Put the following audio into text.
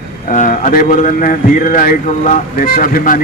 അതേപോലെ തന്നെ ധീരരായിട്ടുള്ള ദേശാഭിമാനി.